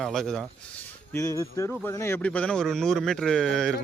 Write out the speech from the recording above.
அழகு தான். இது தெரு பார்த்தீங்கன்னா எப்படி பார்த்தீங்கன்னா ஒரு 100 மீட்ரு இருக்கும்.